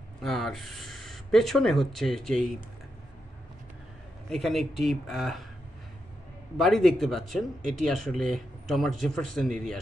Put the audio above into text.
আর পেছনে হচ্ছে যেই এখানে একটি বাড়ি দেখতে পাচ্ছেন, এটি আসলে Thomas Jefferson area.